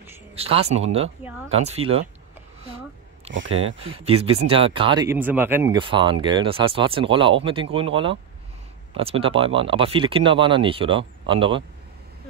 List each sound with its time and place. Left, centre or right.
0.4 s speech: centre
3.3 s speech: right
3.8 s speech: centre